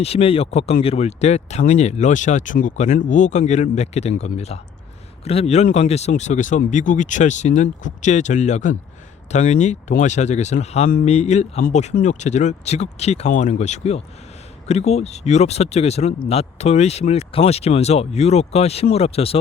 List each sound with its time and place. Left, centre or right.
0.0 s speech: left